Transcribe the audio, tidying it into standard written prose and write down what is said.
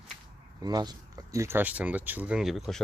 Bunlar ilk açtığımda çılgın gibi koşar.